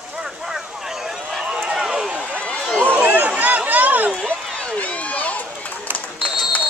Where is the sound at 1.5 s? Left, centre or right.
Centre.